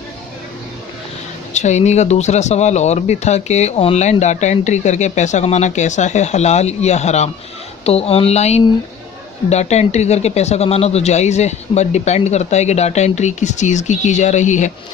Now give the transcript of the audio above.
अच्छा, इन्हीं का दूसरा सवाल और भी था कि online data entry करके पैसा कमाना कैसा है, हलाल या हराम। तो online data entry करके पैसा कमाना तो जायज़ है, बट डिपेंड करता है कि डाटा एंट्री किस चीज़ की की जा रही है।